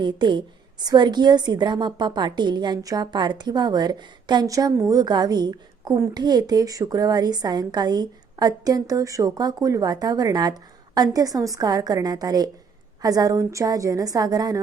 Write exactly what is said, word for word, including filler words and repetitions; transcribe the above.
नेते स्वर्गीय सिद्धरामप्पा पाटील यांच्या पार्थिवावर त्यांच्या मूळ गावी कुमठे येथे शुक्रवारी सायंकाळी अत्यंत शोकाकुल वातावरणात अंत्यसंस्कार करण्यात आले. हजारोंच्या जनसागरानं.